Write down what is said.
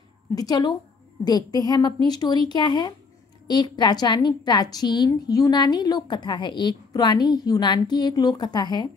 चलो देखते हैं हम अपनी स्टोरी क्या है। एक प्राचीन यूनानी लोक कथा है, एक पुरानी यूनान की एक लोक कथा है।